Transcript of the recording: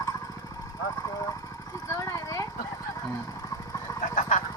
किती जड आहे रे.